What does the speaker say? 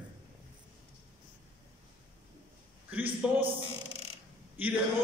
Քրիստոս իրենով։